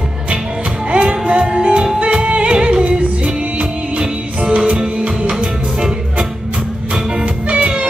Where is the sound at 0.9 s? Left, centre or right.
Right.